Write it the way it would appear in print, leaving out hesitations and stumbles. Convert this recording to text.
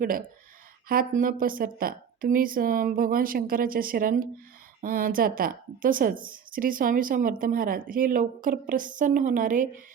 हात न पसरता तुम्ही भगवान शंकराच्या शरण जाता. तसंच श्री स्वामी समर्थ महाराज हे लवकर प्रसन्न होणारे.